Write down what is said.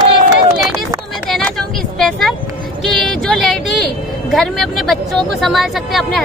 Message ladies को मैं देना चाहूंगी स्पेशल कि जो लेडी घर में अपने बच्चों को संभाल सकते हैं, अपने।